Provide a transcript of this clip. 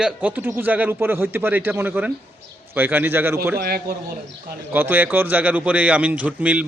কতটুকু জায়গার উপরে হইতে পারে এটা মনে করেন? কয়খানি জায়গার উপরে, কত একর জায়গার উপরে এই আমিন ঝুটমিল?